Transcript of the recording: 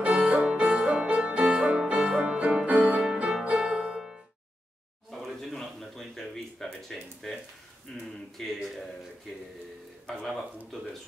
Stavo leggendo una tua intervista recente che parlava appunto del suo